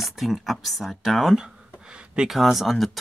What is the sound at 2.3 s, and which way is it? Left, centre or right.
Speech, centre.